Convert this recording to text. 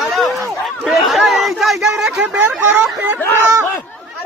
পেটটা এই জায়গায় রেখে বের করো পেটটা।